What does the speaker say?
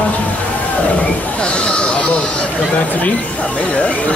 Come back to me.